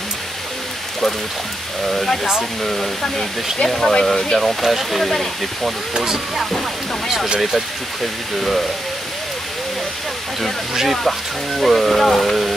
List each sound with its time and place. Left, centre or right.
1.9 s speech: centre
4.4 s speech: centre
5.9 s speech: centre
7.3 s speech: centre
8.4 s speech: centre
10.7 s speech: centre
11.1 s speech: centre